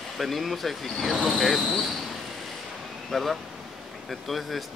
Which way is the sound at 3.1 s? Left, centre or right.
Centre.